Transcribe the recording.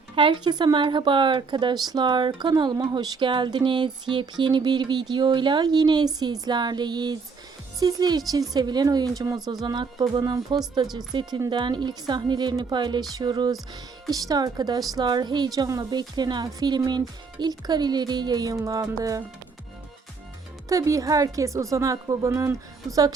Herkese merhaba arkadaşlar. Kanalıma hoş geldiniz. Yepyeni bir videoyla yine sizlerleyiz. Sizler için sevilen oyuncumuz Ozan Akbaba'nın Postacı setinden ilk sahnelerini paylaşıyoruz. İşte arkadaşlar, heyecanla beklenen filmin ilk kareleri yayınlandı. Tabii herkes Ozan Akbaba'nın Uzak